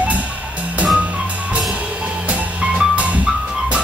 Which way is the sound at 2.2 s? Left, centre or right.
Right.